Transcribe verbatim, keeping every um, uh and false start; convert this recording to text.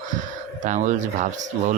তা আমি বলছি ভাব।